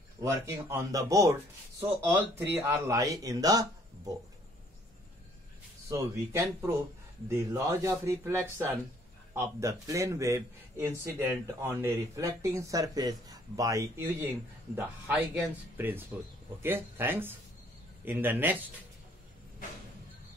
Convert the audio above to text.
Working on the board, so all three are lie in the board. So we can prove the laws of reflection of the plane wave incident on a reflecting surface by using the Huygens principle. Okay, thanks. In the next.